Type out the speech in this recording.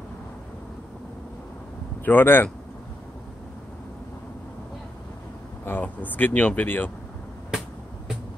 Jordan. Oh, it's getting you on video.